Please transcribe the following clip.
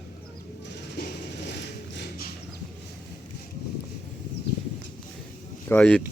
Gayet.